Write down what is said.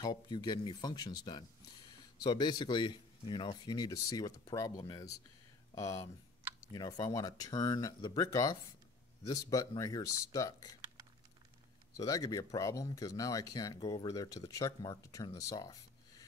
Help you get any functions done. So basically, you know, if you need to see what the problem is, you know, if I want to turn the brick off, this button right here is stuck. So that could be a problem because now I can't go over there to the check mark to turn this off.